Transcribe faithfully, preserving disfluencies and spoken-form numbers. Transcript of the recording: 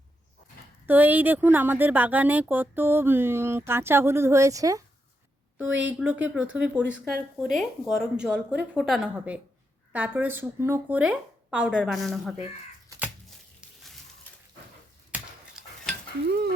তো এই দেখুন আমাদের বাগানে কত কাঁচা হলুদ হয়েছে। তো এইগুলোকে প্রথমে পরিষ্কার করে গরম জল করে ফোটানো হবে, তারপরে শুকনো করে পাউডার বানানো হবে।